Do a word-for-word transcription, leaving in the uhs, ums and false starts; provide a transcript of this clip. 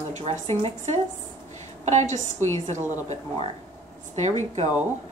The dressing mixes, but I just squeeze it a little bit more. So there we go.